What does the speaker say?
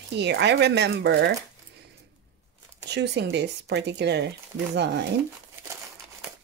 Here, I remember choosing this particular design.